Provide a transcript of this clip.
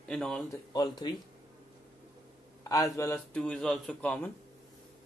in all three, as well as 2 is also common.